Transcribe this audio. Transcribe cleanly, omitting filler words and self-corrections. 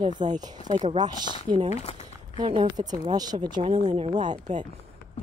Of like a rush, you know? I don't know if it's a rush of adrenaline or what, but.